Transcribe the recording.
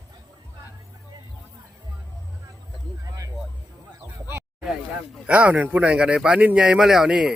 อ้าว นั่นผู้นั้นก็ได้ปลานิลใหญ่มาแล้วนี่